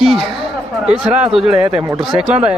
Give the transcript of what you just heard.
اس راہ تو جڑا ہے تے موٹر سائیکلاں دا۔